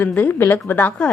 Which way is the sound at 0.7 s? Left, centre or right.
Left.